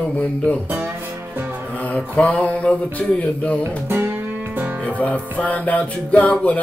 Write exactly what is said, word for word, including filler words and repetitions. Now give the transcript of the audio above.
Window, and I crawl over to your door. If I find out you got what